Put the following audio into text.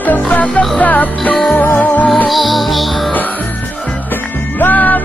Sa kakapno.